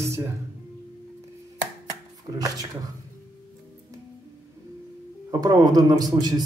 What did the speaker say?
В крышечках. Оправа в данном случае.